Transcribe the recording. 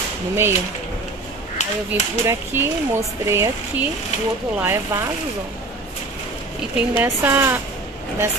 No meio. Aí eu vim por aqui, mostrei aqui. Do outro lado é vasos, ó. E tem nessa